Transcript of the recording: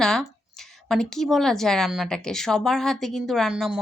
না, মানে কি বলা যায় রান্নাটাকে, সবার হাতে কিন্তু রান্না।